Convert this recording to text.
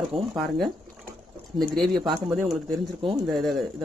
இருக்கும். பாருங்க, இந்த கிரேவியை பார்க்கும்போதே உங்களுக்கு தெரிஞ்சிருக்கும். இதை.